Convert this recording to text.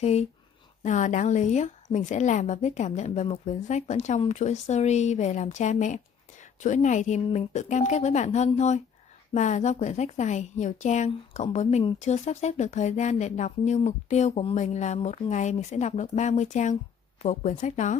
Khi đáng lý á, mình sẽ làm và viết cảm nhận về một quyển sách vẫn trong chuỗi series về làm cha mẹ. Chuỗi này thì mình tự cam kết với bản thân thôi. Mà do quyển sách dài, nhiều trang, cộng với mình chưa sắp xếp được thời gian để đọc, như mục tiêu của mình là một ngày mình sẽ đọc được 30 trang của quyển sách đó.